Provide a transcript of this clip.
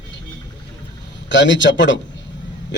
కానీ చెప్పడు.